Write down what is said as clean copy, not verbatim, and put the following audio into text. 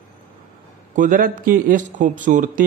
कुदरत की इस खूबसूरती।